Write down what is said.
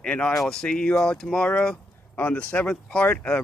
And I'll see you all tomorrow on the 7th part of